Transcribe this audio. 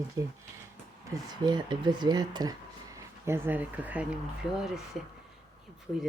Dzień bez wiatra. Ja zaraz, kochani, ubiorę się i pójdę.